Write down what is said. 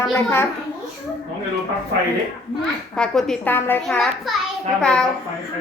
ามเลยครับ น้องอย่าโดนปลั๊กไฟดิ ฝากกดติดตามเลยครับพี่เปา ปลั๊กไฟ